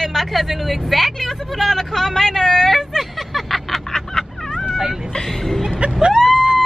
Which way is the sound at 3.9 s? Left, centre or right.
Centre.